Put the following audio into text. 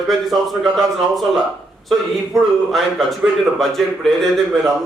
ప్రతి సంవత్సరం కట్టాల్సిన అవసరంలా. సో ఇప్పుడు ఆయన ఖర్చు పెట్టిన బడ్జెట్ ఇప్పుడు ఏదైతే మీరు.